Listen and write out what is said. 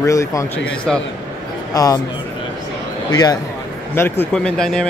Really functions and stuff. We got medical equipment dynamic.